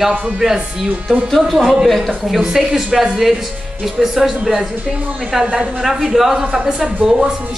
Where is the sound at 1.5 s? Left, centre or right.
Centre.